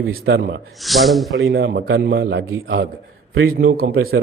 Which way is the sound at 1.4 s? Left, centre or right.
Right.